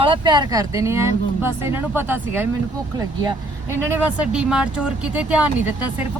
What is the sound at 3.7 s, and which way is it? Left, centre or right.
A woman's voice, centre.